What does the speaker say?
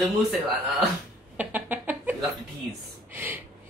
Moosewala. You love to tease.